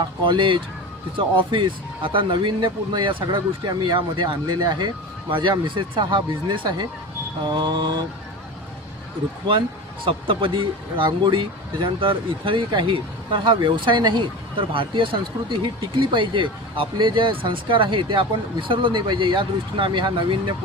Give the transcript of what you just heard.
College, तिचं office, आता नाविन्यपूर्ण या सगळ्या गोष्टी आम्ही यामध्ये आणलेल्या आहे. माझ्या मिसेसचा हा बिझनेस आहे, रुखवत, सप्तपदी, रांगोळी, त्याच्यानंतर इतरही काही. तर हा व्यवसाय नाही तर भारतीय संस्कृती ही टिकली पाहिजे. आपले जे संस्कार आहे ते आपण विसरलो नाही पाहिजे. या दृष्टीनं आम्ही हा नाविन्य.